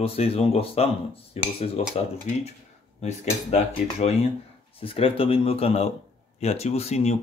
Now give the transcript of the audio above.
Vocês vão gostar muito. Se vocês gostaram do vídeo, não esquece de dar aquele joinha, se inscreve também no meu canal e ativa o sininho.